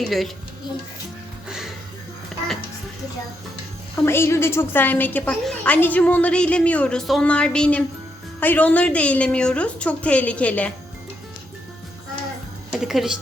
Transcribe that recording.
Eylül. Ama Eylül de çok güzel yemek yapar. Anneciğim, onları eğlemiyoruz. Onlar benim. Hayır, onları da eğlemiyoruz. Çok tehlikeli. Hadi karıştır.